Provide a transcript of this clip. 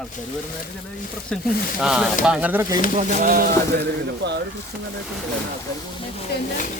ആൾക്കാർ വരുന്നതിന്റെ ചില ഈ പ്രശ്നങ്ങൾ. അപ്പൊ അങ്ങനത്തെ ക്ലീൻ പ്രോഗ്രാം. ആ ഒരു പ്രശ്നം നിലനിൽക്കുന്നുണ്ട്. കാരണം ആൾക്കാർ.